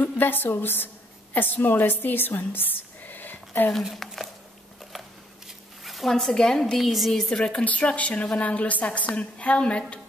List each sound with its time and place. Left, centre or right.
0.0 s a woman's voice: left
3.8 s speech: centre
5.9 s a woman's voice: centre
7.2 s a woman's voice: centre